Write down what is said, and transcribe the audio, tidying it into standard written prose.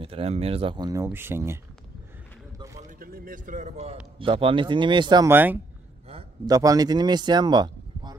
Ham мерзаконный bo'lib ishlangan. Дополнительный место lari bor. Дополнительный место ham bor. Дополнительный место ham bor.